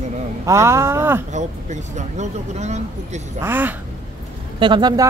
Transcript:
아. 하고 북경시장, 이쪽으로는 국제시장. 아, 네, 감사합니다.